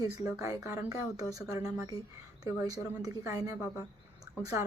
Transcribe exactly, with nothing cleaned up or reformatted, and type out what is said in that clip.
खेचलं, काय कारण काय होतं असं करण्यामागे? तेव्हा ऐश्वर्या म्हणते की काय नाही बाबा. मग सारंग.